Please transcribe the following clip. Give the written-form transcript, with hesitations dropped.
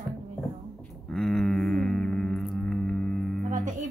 Do we know? How about the